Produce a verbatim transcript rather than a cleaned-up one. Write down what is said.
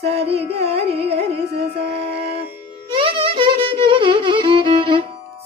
சரி கரி கரி ச.